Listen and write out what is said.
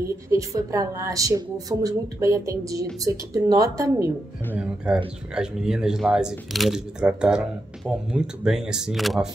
A gente foi pra lá, chegou, fomos muito bem atendidos, equipe nota 1000. É mesmo, cara. Tipo, as meninas lá, as enfermeiras me trataram, pô, muito bem, assim. O